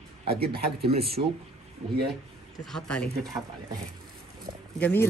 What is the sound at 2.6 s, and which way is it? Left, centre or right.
Speech, centre.